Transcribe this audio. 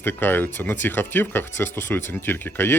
Стикаються на цих автівках, це стосується не тільки Cayenne.